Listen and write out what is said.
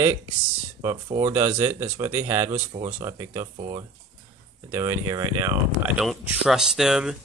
But 4 does it. That's what they had was 4, so I picked up 4. But they're in here right now. I don't trust them.